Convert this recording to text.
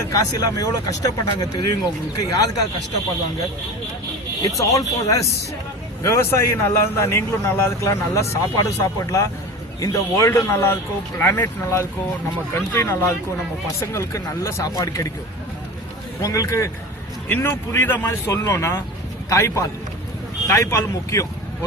காசு இல்லாம எவ்வளவு கஷ்டப்பட்டாங்க தெரியுங்க உங்களுக்கு? யாருக்காக கஷ்டப்படுறாங்க? It's all for us. விவசாயி நல்லா இருந்தா நீங்களும் நல்லா இருக்கலாம், நல்லா சாப்பாடு சாப்பிடலாம், இந்த வேர்ல்டு நல்லா இருக்கும், பிளானெட் நல்லா இருக்கும், நம்ம கண்ட்ரி நல்லா இருக்கும், நம்ம பசங்களுக்கு நல்ல சாப்பாடு கிடைக்கும். உங்களுக்கு இன்னும் புரியுத மாதிரி சொல்லணும்னா தாய்ப்பால் முக்கியம்.